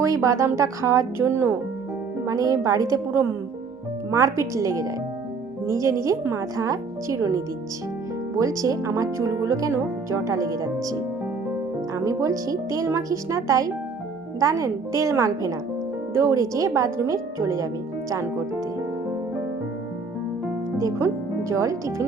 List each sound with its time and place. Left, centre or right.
0.0 s a woman's voice: right
2.2 s a woman's voice: right
11.9 s a woman's voice: right
21.5 s a woman's voice: right